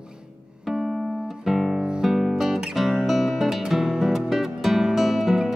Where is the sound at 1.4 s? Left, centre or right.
Centre.